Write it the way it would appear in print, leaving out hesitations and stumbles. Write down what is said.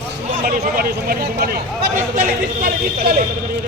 44, 44, 44, 44. 45, 45, 45.